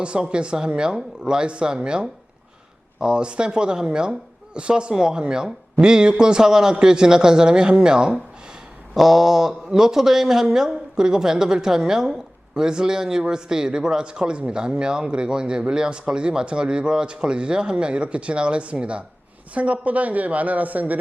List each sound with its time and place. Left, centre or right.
0.0 s speech: right
1.4 s speech: right
9.0 s speech: centre; by 21.0 s right